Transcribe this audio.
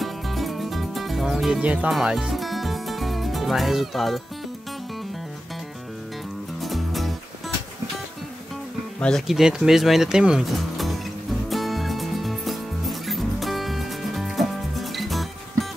Então ia adiantar mais. Ter mais resultado. Mas aqui dentro mesmo ainda tem muita.